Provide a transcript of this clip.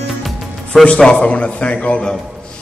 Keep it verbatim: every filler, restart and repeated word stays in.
First off, I want to thank all the